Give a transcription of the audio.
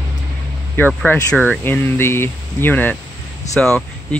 Your pressure in the unit. So you